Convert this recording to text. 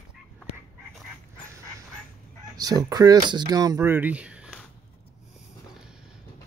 So Chris has gone broody.